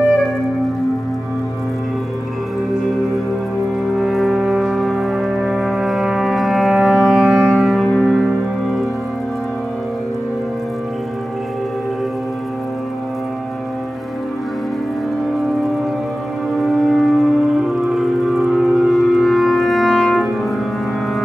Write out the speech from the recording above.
(no speech)